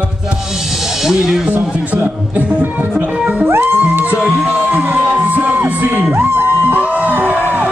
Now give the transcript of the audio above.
We do something slow. So you know everybody has a self-esteem.